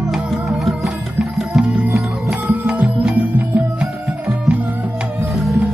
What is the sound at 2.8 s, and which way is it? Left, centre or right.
Music, centre.